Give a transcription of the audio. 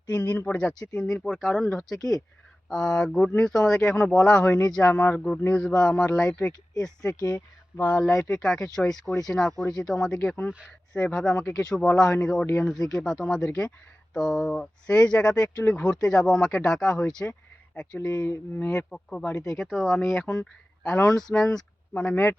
3 দিন পরে যাচ্ছি। 3 দিন পর কারণ হচ্ছে কি, গুড নিউজ তো আমাদেরকে এখনও বলা হয়নি যে আমার গুড নিউজ বা আমার লাইফে এসছে কে বা লাইফে কাকে চয়েস করেছি না করেছি। তো আমাদেরকে এখন সেভাবে আমাকে কিছু বলা হয়নি অডিয়েন্সদিকে বা তোমাদেরকে। তো সেই জায়গাতে অ্যাকচুয়ালি ঘুরতে যাব, আমাকে ডাকা হয়েছে অ্যাকচুয়ালি মেয়ের পক্ষ বাড়ি থেকে। তো আমি এখন অ্যানাউন্সমেন্ট মানে মেয়ের।